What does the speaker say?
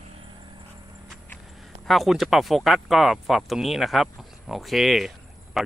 ถ้าคุณจะปรับโฟกัสก็ปรับตรงนี้นะครับ โอเค ปรับ